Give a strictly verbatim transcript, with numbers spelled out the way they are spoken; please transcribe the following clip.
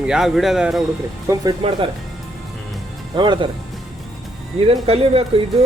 ಯಾವ ವಿಡಿಯೋದಾರ ಹುಡುಕ್ರಿ, ಸುಮ್ ಫಿಟ್ ಮಾಡ್ತಾರೆ, ಹ್ಮ್ ಮಾಡ್ತಾರೆ. ಇದನ್ನು ಕಲಿಬೇಕು ಇದು.